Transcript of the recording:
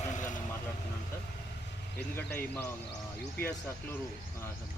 ప్రెసిడెంట్గా నేను మాట్లాడుతున్నాను సార్. ఎందుకంటే ఈ మా యూపీఎస్ అక్లూరు.